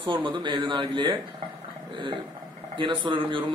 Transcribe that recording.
Sormadım Evde Nargile'ye. Gene sorarım, yorumlar.